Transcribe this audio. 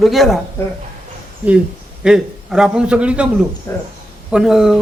गेला की हे अरे आपण सगळी जमलो, पण.